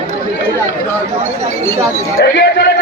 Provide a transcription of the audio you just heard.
এগিয়ে চলেছে।